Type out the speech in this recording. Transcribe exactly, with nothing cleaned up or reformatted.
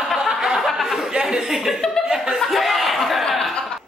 Yes! Yes! Yeah!